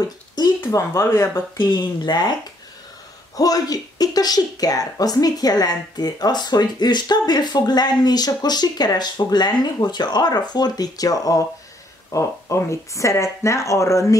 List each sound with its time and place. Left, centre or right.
0.6 s speech: left
3.3 s a woman's voice: left